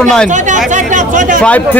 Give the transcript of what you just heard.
9 5।